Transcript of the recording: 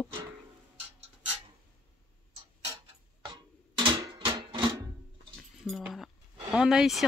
Voilà. On a ici